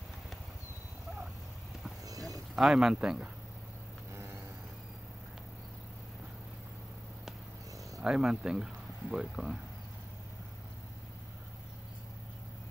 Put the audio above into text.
Ahí mantenga. Ahí mantenga. Voy con.